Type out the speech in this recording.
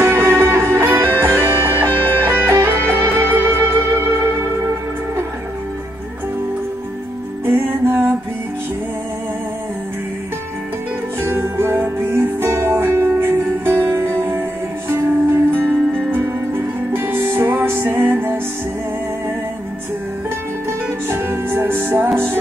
In the beginning, you were before creation, the source and the center, Jesus our.